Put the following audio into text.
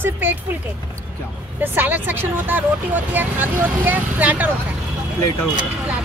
सिर्फ पेट फुल के। क्या? फिर सैलड सेक्शन होता है, रोटी होती है, थाली होती है, प्लेटर होता है। प्लेटर होता है।